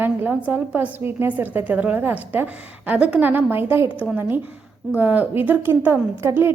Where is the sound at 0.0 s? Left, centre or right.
Right.